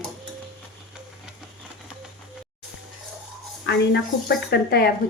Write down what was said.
आणि ना खूप पटकन तयार होते.